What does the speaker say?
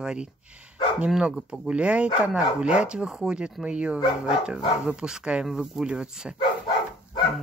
Говорить. Немного погуляет она, гулять выходит, мы ее выпускаем выгуливаться.